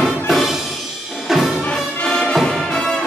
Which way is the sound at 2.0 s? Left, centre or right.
Centre.